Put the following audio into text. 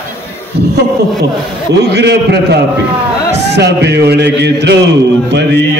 ಉಗ್ರ ಪ್ರತಾಪಿ ಸಭೆಯೊಳಗೆ ದ್ರೌಪದಿಯ.